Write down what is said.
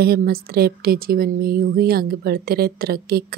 मस्त रहे अपने जीवन में, यूं ही आगे बढ़ते रहे, तरक्की।